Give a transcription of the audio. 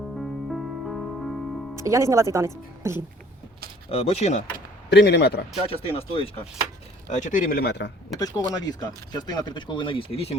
Я не зняла цей танець. Блін. Бочина 3 мм. Ця частина стоечка 4 мм. Триточкова навіска, частина триточкової навіски 8.